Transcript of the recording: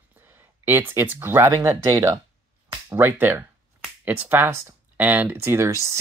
It's grabbing that data right there. It's fast, and it's either